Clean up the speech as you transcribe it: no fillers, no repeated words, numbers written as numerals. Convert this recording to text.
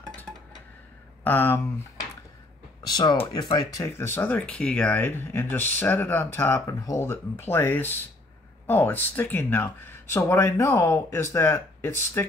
So if I take this other key guide and just set it on top and hold it in place, oh, it's sticking now. So what I know is that it's sticking.